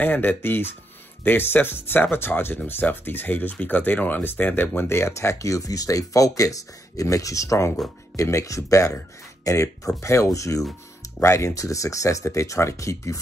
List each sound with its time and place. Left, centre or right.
0.0 s speech: left